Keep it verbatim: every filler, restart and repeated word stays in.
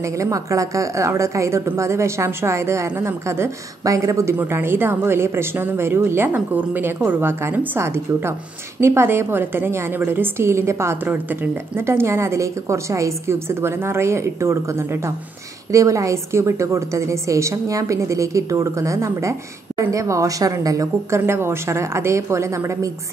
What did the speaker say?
മക്കളൊക്കെ അവിടെ കൈ തൊട്ടുമ്പോൾ അത് വിഷാംശം ആയത് കാരണം നമുക്കത് ഭയങ്കര ബുദ്ധിമുട്ടാണ്. ഇതാകുമ്പോൾ വലിയ പ്രശ്നമൊന്നും വരില്ല, നമുക്ക് ഉറുമ്പിനെയൊക്കെ ഒഴിവാക്കാനും സാധിക്കും കേട്ടോ. ഇനിയിപ്പോൾ അതേപോലെ തന്നെ ഞാനിവിടെ ഒരു സ്റ്റീലിന്റെ പാത്രം എടുത്തിട്ടുണ്ട്. എന്നിട്ട് ഞാൻ അതിലേക്ക് കുറച്ച് ഐസ് ക്യൂബ്സ് ഇതുപോലെ നിറയെ ഇട്ട് കൊടുക്കുന്നുണ്ട് കേട്ടോ. ഇതേപോലെ ഐസ് ക്യൂബ് ഇട്ട് കൊടുത്തതിന് ശേഷം ഞാൻ പിന്നെ ഇതിലേക്ക് ഇട്ട് കൊടുക്കുന്നത് നമ്മുടെ കുക്കറിന്റെ വാഷർ ഉണ്ടല്ലോ, കുക്കറിന്റെ വാഷർ, അതേപോലെ നമ്മുടെ മിക്സി.